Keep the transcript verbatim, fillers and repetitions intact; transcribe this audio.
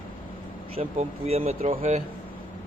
Przepompujemy trochę.